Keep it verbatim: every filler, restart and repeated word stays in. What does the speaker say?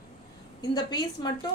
இந்த பீஸ் மட்டும்.